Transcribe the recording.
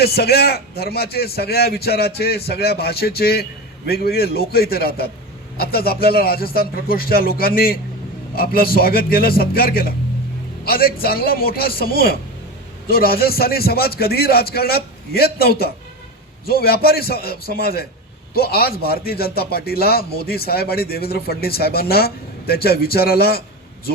सगळ्या धर्माचे, सगळ्या विचाराचे, सगळ्या भाषेचे वेगवेगळे लोक इथे राहतात. आत्ताच आपल्याला राजस्थान प्रकोष्ठच्या लोकांनी आपलं स्वागत केलं, सत्कार केला. आज एक चांगला मोठा समूह, जो राजस्थानी समाज कधीही राजकारणात येत नव्हता, जो व्यापारी समाज आहे, तो आज भारतीय जनता पार्टीला, मोदी साहेब आणि देवेंद्र फडणवीस साहेबांना, त्याच्या विचाराला.